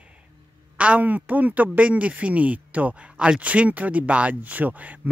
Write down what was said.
Ha un punto ben definito al centro di Baggio.